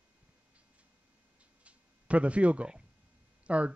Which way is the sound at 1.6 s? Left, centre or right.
Right.